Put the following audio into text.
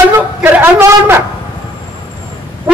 के अरे आन्दोलनमा।